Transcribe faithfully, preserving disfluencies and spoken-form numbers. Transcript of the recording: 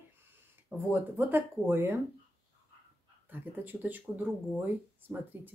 Вот, вот такое. Так, это чуточку другой. Смотрите.